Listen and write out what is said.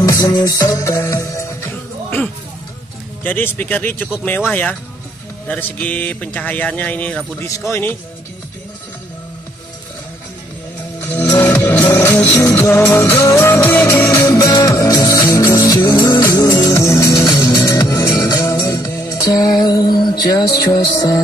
Jadi speaker ini cukup mewah ya. Dari segi pencahayaannya, ini lampu disco ini. Just trust.